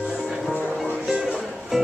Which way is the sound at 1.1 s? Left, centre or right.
Centre.